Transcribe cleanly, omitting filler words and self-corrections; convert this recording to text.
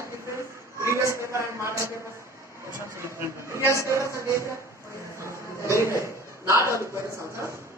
Difference previous paper and model papers? Previous papers అంటే ఏంటా? Very nice. Not only పోయిన సంవత్సరం.